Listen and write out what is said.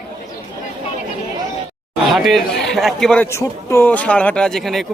হাটের একেবারে ছোট্ট ষাঁড় হাটা, যেখানে খুব।